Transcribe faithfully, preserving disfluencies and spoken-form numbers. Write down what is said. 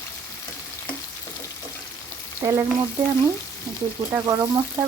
তেলের মধ্যে আমি যে গোটা গরম মশলা।